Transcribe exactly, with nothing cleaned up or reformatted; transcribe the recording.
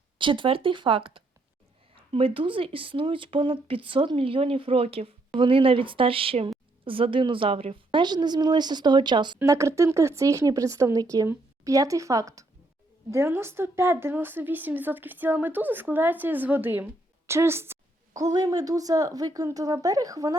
Четвертий факт. Медузи існують понад п'ятсот мільйонів років. Вони навіть старші за динозаврів. Майже не змінилися з того часу. На картинках це їхні представники. П'ятий факт. дев'яносто п'ять-дев'яносто вісім відсотків тіла медузи складається із води. Через це, коли медуза викинута на берег, вона